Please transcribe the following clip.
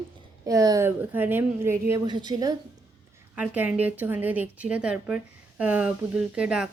এখানে রেডি হয়ে বসেছিল, আর ক্যান্ডি হচ্ছে ওখান থেকে দেখছিলো। তারপর পুতুলকে ডাক।